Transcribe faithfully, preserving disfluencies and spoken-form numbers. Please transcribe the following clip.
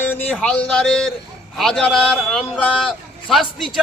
হালদারের হাজারার আমরা শাস্তি চাই।